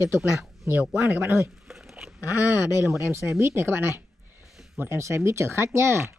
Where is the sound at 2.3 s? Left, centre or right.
Right.